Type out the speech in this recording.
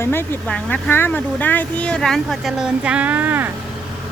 ไม่ผิดหวังนะคะ มาดูได้ที่ร้านพอเจริญจ้า